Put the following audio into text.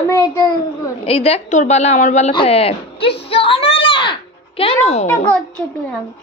এই দেখ তোর বালা আমার বালাটা এক। কেন?